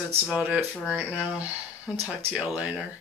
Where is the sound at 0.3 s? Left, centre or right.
Right.